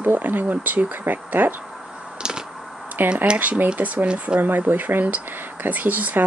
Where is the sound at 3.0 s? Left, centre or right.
Right.